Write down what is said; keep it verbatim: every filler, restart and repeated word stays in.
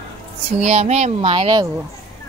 仲有咩唔買咧？